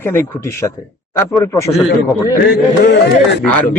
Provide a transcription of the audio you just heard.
এই খুঁটির সাথে, তারপরে প্রশাসনকে খবর দেন। আর।